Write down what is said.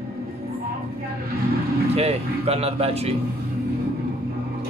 Okay, got another battery.